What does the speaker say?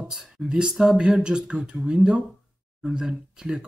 In this tab here, just go to Window and then click